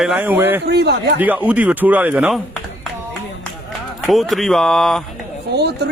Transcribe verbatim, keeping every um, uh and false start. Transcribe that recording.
လိုင်းကိုပဲ သုံးပါဗျာ။ ဒီကဦးတီပဲထိုးရတယ်ဗျာနော်လေး သုံးပါ။ လေး သုံး။